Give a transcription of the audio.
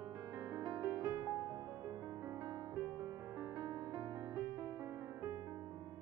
(no speech)